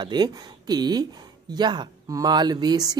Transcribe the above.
दें कि यह मालवेसी